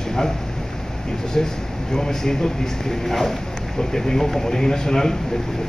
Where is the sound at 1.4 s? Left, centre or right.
Left.